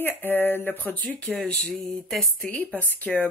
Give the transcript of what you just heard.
Le produit que j'ai testé parce que